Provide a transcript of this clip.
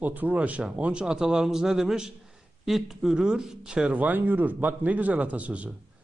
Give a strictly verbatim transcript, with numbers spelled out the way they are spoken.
Oturur aşağı. Onun için atalarımız ne demiş? İt ürür, kervan yürür. Bak ne güzel atasözü.